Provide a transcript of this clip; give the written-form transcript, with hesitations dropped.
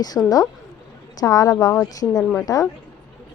చాలా బాగా వచ్చిందనమాట.